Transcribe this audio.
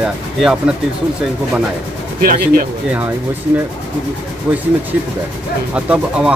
ये अपना त्रिशूल से इनको बनाया। फिर आगे क्या हुआ? ये हाँ, उसी में छिप गए। और तब।